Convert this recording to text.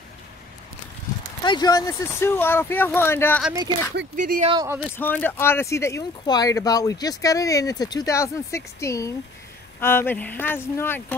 Hi John, this is Sue, AutoFair Honda. I'm making a quick video of this Honda Odyssey that you inquired about. We just got it in. It's a 2016. It has not